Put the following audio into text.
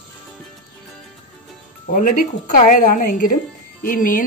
already കുക്കായതാണ്, എങ്കിലും ഈ മീൻ